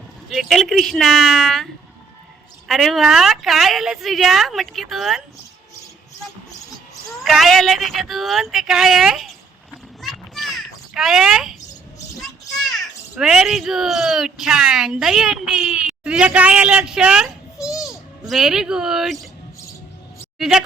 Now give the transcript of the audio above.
Little Krishna. अरे वा, काय आलं श्रीजा मटकीतून? काय आलंय त्याच्यातून? ते काय आहे? काय आहे? व्हेरी गुड, छान. दहीहंडी. श्रीजा, काय आलं अक्षर? Very good Sreeja.